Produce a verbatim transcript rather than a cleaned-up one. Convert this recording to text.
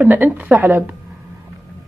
أن أنت ثعلب.